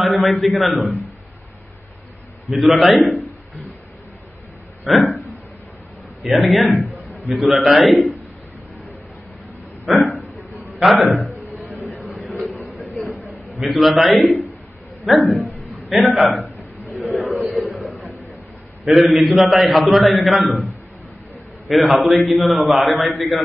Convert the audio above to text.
ආර්ය මෛත්‍රී කරන්න ඕනේ? මිතුරටයි ඈ කියන්නේ මිතුරටයි ඈ කාටද? මිතුරටයි නැද්ද? එහෙනම් කාටද? මෙතන මිතුරටයි හතුරටයි කරන්න ඕනේ. මෙතන හතුරෙක් ඉන්නවනම් ඔබ ආර්ය මෛත්‍රී කරන්න.